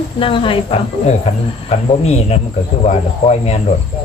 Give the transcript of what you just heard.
นั่งไห้เฝ้า เออ คันบ่มีนั่นมันก็คือว่าล่ะปล่อยแม่นโลด